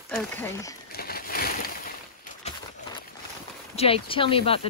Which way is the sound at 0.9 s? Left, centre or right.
Left.